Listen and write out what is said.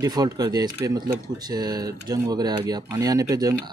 Default कर दिया इस पर, मतलब कुछ जंग वगैरह आ गया, पानी आने पे जंग।